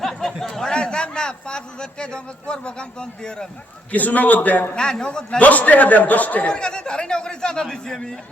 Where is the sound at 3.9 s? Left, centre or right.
Left.